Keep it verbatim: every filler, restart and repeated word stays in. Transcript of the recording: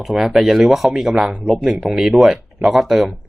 ถูกไหมครับแต่อย่าลืมว่าเขามีกำลังลบหนึ่งตรงนี้ด้วย เราก็เติม